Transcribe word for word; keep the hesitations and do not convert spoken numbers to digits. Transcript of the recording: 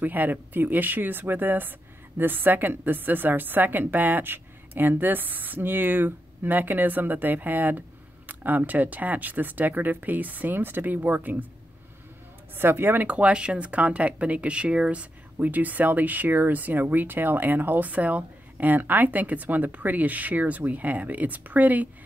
We had a few issues with this. This second, this is our second batch, and this new mechanism that they've had um, to attach this decorative piece seems to be working. So if you have any questions, contact Bonika Shears. We do sell these shears, you know, retail and wholesale, and I think it's one of the prettiest shears we have. It's pretty.